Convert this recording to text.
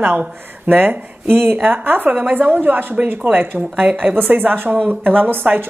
Né? E, Flávia, mas aonde eu acho o Brand Collection? Aí vocês acham lá no site.